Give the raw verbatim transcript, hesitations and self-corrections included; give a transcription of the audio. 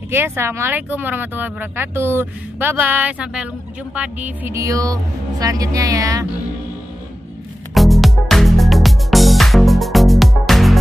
Oke, assalamualaikum warahmatullahi wabarakatuh. Bye bye, sampai jumpa di video selanjutnya ya.